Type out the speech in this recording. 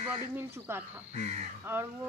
Body मिल चुका था और वो।